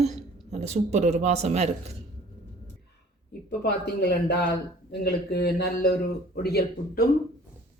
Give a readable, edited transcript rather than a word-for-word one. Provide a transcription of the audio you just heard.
நல்ல சூப்பர் ஒரு வாசமாக இருக்குது. இப்போ பார்த்தீங்களென்றால் எங்களுக்கு நல்ல ஒரு ஒடியல் புட்டும்.